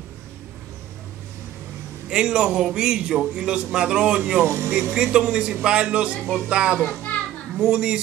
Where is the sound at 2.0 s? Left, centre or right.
Centre.